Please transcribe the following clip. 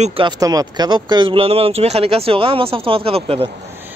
Yuk avtomat коробка o'zi bularni manimcha mexanikasi yo'q, hammasi avtomat korobkada.